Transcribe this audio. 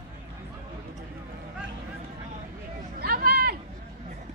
Dawaj!